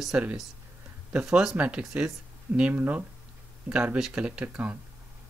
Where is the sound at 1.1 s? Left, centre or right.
Centre.